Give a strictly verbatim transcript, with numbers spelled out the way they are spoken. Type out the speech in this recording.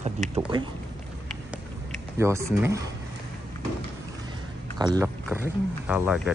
Dito eh. Diyos me. Kalakring talaga.